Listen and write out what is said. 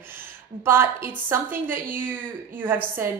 But it's something that you have said.